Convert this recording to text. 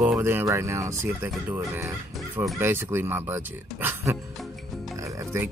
Go over there right now and see if they can do it, man. For basically my budget. If they